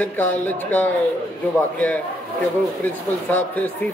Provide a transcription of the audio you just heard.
College का जो वाक़या है कि वो प्रिंसिपल साहब थे।